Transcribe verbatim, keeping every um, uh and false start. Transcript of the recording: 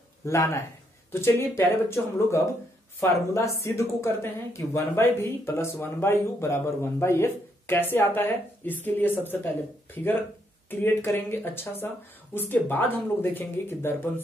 लाना है। तो चलिए प्यारे बच्चों, हम लोग अब फार्मूला सिद्ध को करते हैं कि one by V plus one by U बराबर one by F कैसे आता है। इसके लिए सबसे पहले फिगर क्रिएट करेंगे अच्छा सा, उसके बाद हम लोग देखेंगे कि दर्पण।